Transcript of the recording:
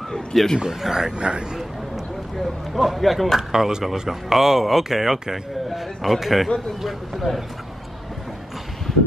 Yeah, sure. All right, all right. Come on, yeah, come on. All right, let's go, let's go. Oh, okay, okay. Okay.